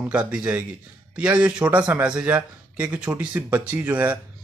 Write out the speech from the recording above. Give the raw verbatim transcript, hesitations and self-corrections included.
कर दी जाएगी। तो यार ये छोटा सा मैसेज है कि एक छोटी सी बच्ची जो है।